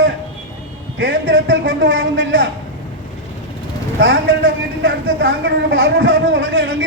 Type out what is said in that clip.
കേന്ദ്രത്തിൽ കൊണ്ടുപോകുന്നില്ല. താങ്കളുടെ വീടിന്റെ അടുത്ത് താങ്കളൊരു ബാർബർ ഷോപ്പ് തുടങ്ങുകയാണെങ്കിൽ.